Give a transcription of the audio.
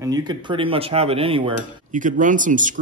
And you could pretty much have it anywhere. You could run some screws.